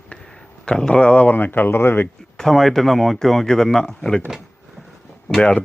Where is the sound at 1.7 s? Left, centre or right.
Left.